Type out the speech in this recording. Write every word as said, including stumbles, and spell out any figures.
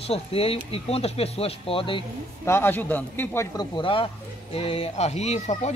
Sorteio e quantas pessoas podem estar ajudando. Quem pode procurar é, a rifa, pode.